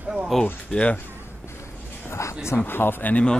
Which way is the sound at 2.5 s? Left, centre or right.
Left.